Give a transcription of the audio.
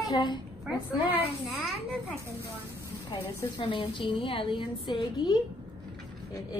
Okay, what's next? And then the second one. Okay, this is from Aunt Jeannie, Ellie, and Saggy. It